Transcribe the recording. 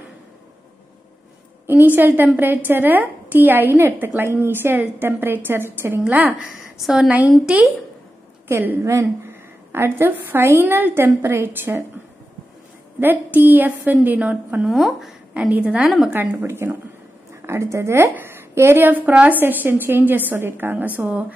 Initial டெம்பரேச்சரை டிஐன்னு எடுத்துக்கலாம், initial temperature, சரிங்களா? So 90 kelvin. அடுத்து ஃபைனல் டெம்பரேச்சர், இதை டிஎஃப்னு டினோட் பண்ணுவோம். அண்ட் இதுதான் நம்ம கண்டுபிடிக்கணும். அடுத்தது area of cross section changes சொல்லியிருக்காங்க. ஸோ